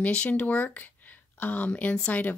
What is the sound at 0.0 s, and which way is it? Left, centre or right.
Speech, left.